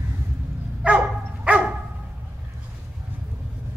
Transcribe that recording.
(no speech)